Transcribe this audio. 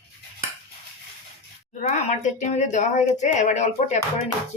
বন্ধুরা, আমার চারটের মধ্যে দেওয়া হয়ে গেছে। এবারে অল্প ট্যাপ করে নিচ্ছি।